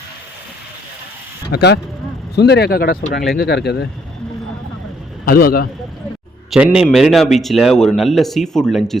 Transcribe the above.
அக்கா, சுந்தரி அக்கா கடை சொல்கிறாங்களே, எங்கக்கா இருக்குது? அதுவாக்கா? சென்னை மெரினா பீச்சில் ஒரு நல்ல sea food lunch.